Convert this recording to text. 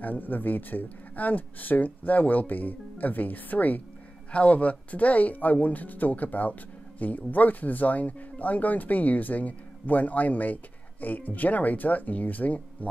And the V2, and soon there will be a V3. However, today I wanted to talk about the rotor design that I'm going to be using when I make a generator using my